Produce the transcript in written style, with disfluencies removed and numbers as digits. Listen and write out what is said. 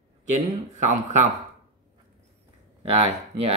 900. Rồi, như vậy.